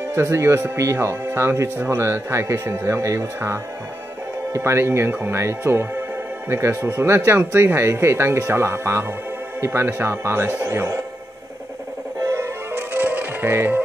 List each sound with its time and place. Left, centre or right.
0.1 s speech: right
12.7 s music: right